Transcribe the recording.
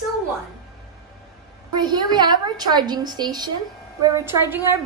One. Over here we have our charging station where we're charging our